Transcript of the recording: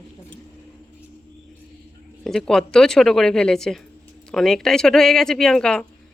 যে কত ছোট করে ফেলেছে, অনেকটাই ছোট হয়ে গেছে প্রিয়াঙ্কা।